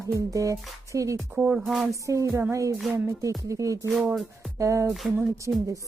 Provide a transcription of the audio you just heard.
Sahilde Ferit Korhan Seyran'a evlenme teklifi ediyor. Bunun için de.